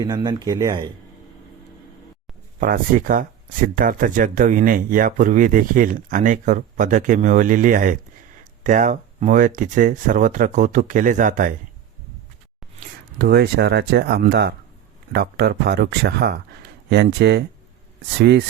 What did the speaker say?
अभिनंदन केले आहे. प्रासिका सिद्धार्थ जगदव हिने यापूर्वी देखील अनेक पदके मिळवलेली आहेत, त्यामुळे तिचे सर्वत्र कौतुक केले जात आहे. धुळे शहराचे आमदार डॉक्टर फारुख शहा यांचे स्वी.